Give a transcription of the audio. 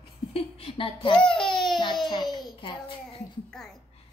Not tack. Not tack. Cat.